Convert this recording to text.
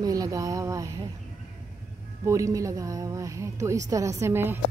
में लगाया हुआ है, बोरी में लगाया हुआ है। तो इस तरह से मैं।